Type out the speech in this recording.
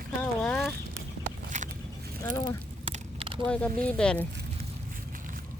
เข้าวะ มาลงมา ถ้วยก็บี้แบน